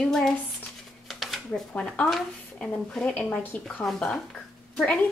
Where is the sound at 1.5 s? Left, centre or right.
Centre.